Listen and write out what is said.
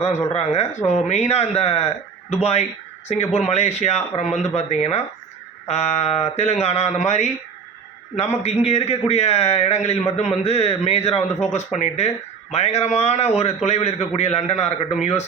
தான் சொல்கிறாங்க. ஸோ மெயினாக இந்த துபாய், சிங்கப்பூர், மலேசியா, அப்புறம் வந்து பார்த்திங்கன்னா தெலுங்கானா, அந்த மாதிரி நமக்கு இங்கே இருக்கக்கூடிய இடங்களில் மட்டும் வந்து மேஜராக வந்து ஃபோக்கஸ் பண்ணிவிட்டு பயங்கரமான ஒரு தொலைவில் இருக்கக்கூடிய லண்டனாக இருக்கட்டும், யூஎஸ்.